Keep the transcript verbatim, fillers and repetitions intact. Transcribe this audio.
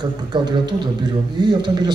Как бы кадры оттуда берем. И автомобили.